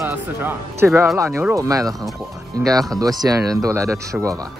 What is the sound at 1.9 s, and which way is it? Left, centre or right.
Speech, centre.